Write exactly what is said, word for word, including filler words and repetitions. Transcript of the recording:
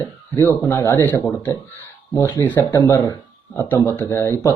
Reopen ಆಗಿ ಆದೇಶ ಕೊಡುತ್ತೆ. ಮೋಸ್ಟ್ಲಿ ಸೆಪ್ಟೆಂಬರ್ ಹತ್ತೊಂಬತ್ತಿಗೆ ಇಪ್ಪತ್ತು.